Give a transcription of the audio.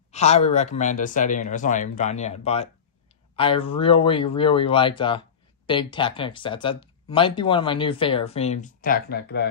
Highly recommend this set, even though it's not even done yet, but I really, really like the big Teknic sets. That might be one of my new favorite themes, Teknic, the